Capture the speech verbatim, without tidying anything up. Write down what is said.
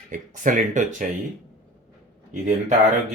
Excellent వచ్చాయి. ఇది ఎంత ఆరోగ్య.